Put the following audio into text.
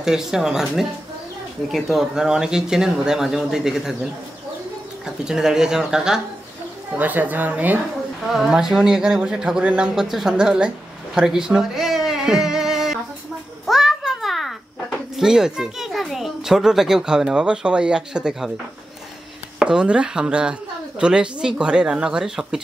এসছে আমার ভাগ্নে, একে তো আপনারা অনেকেই চেনেন বোধহয়, মাঝে মধ্যেই দেখে থাকবেন। আর পিছনে দাঁড়িয়ে আছে আমার কাকা, এপাশে আছে আমার মেয়ে। মাসিমণি এখানে বসে ঠাকুরের নাম করছে সন্ধ্যাবেলায়, হরে কৃষ্ণ। কি হয়েছে? ছোটটা কেউ খাবে না বাবা, সবাই একসাথে খাবে। তো বন্ধুরা আমরা চলে এসেছি ঘরে, রান্নাঘরে সবকিছু।